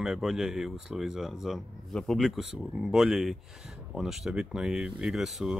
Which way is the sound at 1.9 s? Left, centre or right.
Centre.